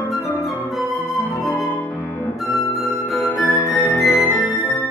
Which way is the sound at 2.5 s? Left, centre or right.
Left.